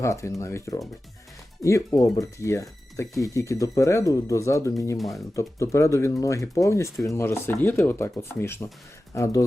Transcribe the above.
Він навіть робить. І оберт є такий тільки допереду, дозаду мінімально. Тобто допереду він ноги повністю, він може сидіти отак от смішно, а до